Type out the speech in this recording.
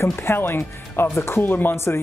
Compelling of the cooler months of the